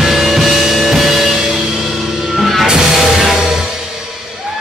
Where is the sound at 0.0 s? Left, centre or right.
Centre.